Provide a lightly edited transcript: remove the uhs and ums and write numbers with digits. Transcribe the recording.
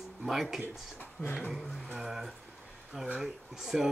My kids. Okay. All right. So.